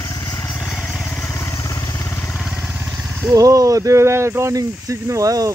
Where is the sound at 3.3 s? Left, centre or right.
Right.